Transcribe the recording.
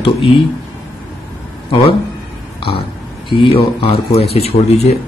तो ई और आर, ई और आर को ऐसे छोड़ दीजिए।